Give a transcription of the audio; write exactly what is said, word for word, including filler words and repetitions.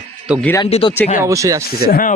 তো গ্যারান্টি তো চেকে অবশ্যই আসতেছে। হ্যাঁ।